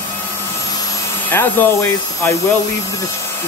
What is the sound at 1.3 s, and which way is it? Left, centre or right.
Speech, centre.